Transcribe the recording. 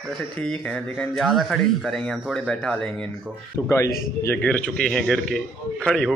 वैसे ठीक है, लेकिन ज़्यादा खड़े नहीं करेंगे हम, थोड़े बैठा लेंगे इनको। तो गाइस ये गिर चुके हैं, गिर के खड़े हो।